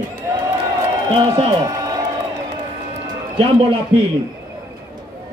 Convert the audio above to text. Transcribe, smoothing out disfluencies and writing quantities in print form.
Sawa sawa. Jambo la pili.